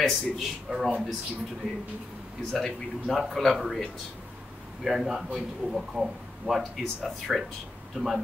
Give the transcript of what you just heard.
Message around this gift today is that if we do not collaborate, we are not going to overcome what is a threat to man.